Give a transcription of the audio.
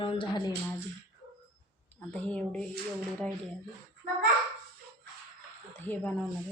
झाले माझे. आता हे एवढे एवढे राहिले अजून. आता हे बनवणार.